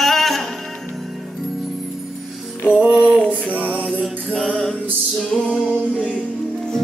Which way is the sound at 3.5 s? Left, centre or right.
Right.